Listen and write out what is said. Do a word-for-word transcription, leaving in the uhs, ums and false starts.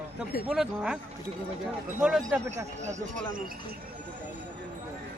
तर बोलत हा? बोलत जा बेटा.